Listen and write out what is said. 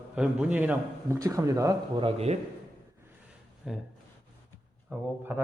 여기 문이 그냥 묵직합니다. 도어락이. 예. 하고 바닥.